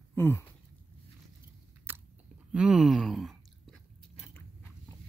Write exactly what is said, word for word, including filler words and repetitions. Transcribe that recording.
Mm. Mm.